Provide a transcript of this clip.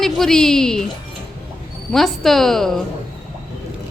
पाणीपुरी मस्त.